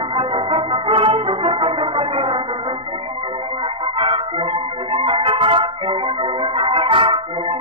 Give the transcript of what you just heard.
(no speech)